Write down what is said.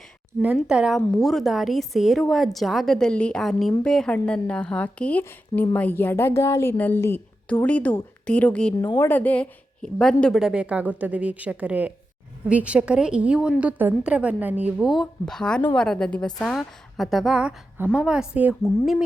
ನಂತರ ಮೂರು ದಾರಿ ಸೇರುವ ಜಾಗದಲ್ಲಿ ಆ ನಿಂಬೆ ಹಣ್ಣನ್ನು ಹಾಕಿ ನಿಮ್ಮ ಎಡಗಾಲಿನಲ್ಲಿ ತುಳಿದು ತಿರುಗಿ ನೋಡದೆ ಬಂದು ಬಿಡಬೇಕಾಗುತ್ತದೆ ವೀಕ್ಷಕರೇ. ವೀಕ್ಷಕರೇ, ಈ ಒಂದು ತಂತ್ರವನ್ನು ನೀವು ಭಾನುವಾರದ ದಿವಸ ಅಥವಾ ಅಮಾವಾಸ್ಯೆ ಹುಣ್ಣಿಮೆ.